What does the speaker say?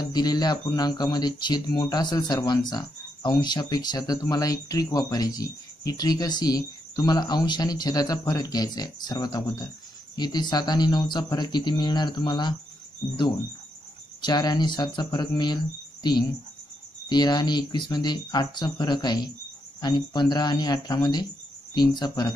दिलेल्या अपूर्णांकामध्ये छेद मोठा असेल सर्वांचा अंशापेक्षा, तर तुम्हाला एक ट्रिक वापरायची. ही ट्रिक अशी, तुम्हाला अंश आणि छेदाचा फरक घ्यायचा आहे सर्वात अगोदर. इथे 7 आणि 9चा फरक किती मिळणार तुम्हाला? 2. 4 आणि 7चा फरक मिळेल 3. 13 आणि 21मध्ये 8चा फरक आहे आणि 15 आणि 18मध्ये 3चा फरक.